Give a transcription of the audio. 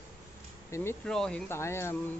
Thì micro hiện tại.